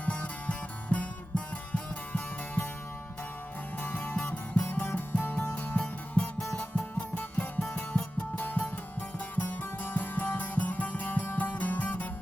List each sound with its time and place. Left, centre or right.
0.0 s music: left
3.8 s music: left
7.6 s music: centre
8.4 s music: left